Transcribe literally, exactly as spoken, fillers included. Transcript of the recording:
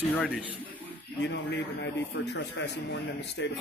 Your I Ds. You don't need an I D for a trespassing warning in the state of